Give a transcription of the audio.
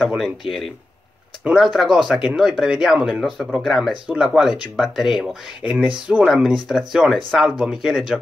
Volentieri. Un'altra cosa che noi prevediamo nel nostro programma e sulla quale ci batteremo, e nessuna amministrazione, salvo Michele